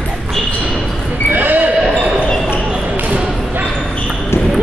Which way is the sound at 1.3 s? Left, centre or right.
Right.